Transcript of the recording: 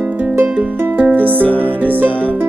The sun is up.